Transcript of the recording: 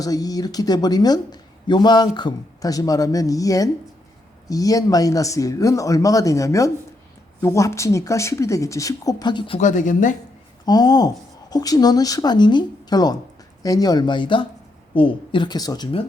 2 이렇게 돼버리면 요만큼, 다시 말하면 2n, 2n-1은 얼마가 되냐면 요거 합치니까 10이 되겠지. 10 곱하기 9가 되겠네. 혹시 너는 10 아니니? 결론 n이 얼마이다? 5. 이렇게 써주면.